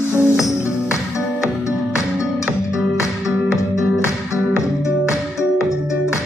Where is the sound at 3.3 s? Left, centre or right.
Centre.